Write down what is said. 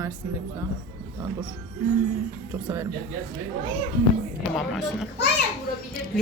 Mersin de güzel. Ha, dur. Çok severim. Yaban mersini.